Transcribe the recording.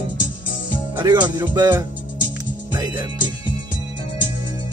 La ricordi, Robè? Bei tempi.